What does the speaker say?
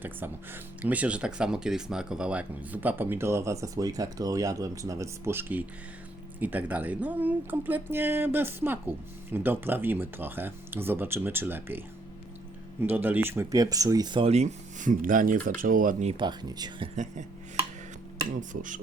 Tak samo. Myślę, że tak samo kiedyś smakowała jakaś zupa pomidorowa ze słoika, którą jadłem, czy nawet z puszki i tak dalej. No, kompletnie bez smaku. Doprawimy trochę, zobaczymy, czy lepiej. Dodaliśmy pieprzu i soli. Danie zaczęło ładniej pachnieć. No cóż.